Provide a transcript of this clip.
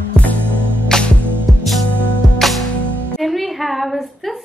Then we have is this